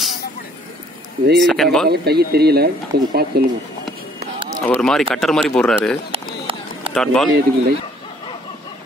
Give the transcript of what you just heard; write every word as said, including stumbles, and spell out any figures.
Second ball. கையை தெரியல, கொஞ்சம் பார்த்து சொல்லுங்க. ஒரு மாதிரி கட்டர் மாதிரி போடுறாரு. Dot ball. எதுவும் இல்லை.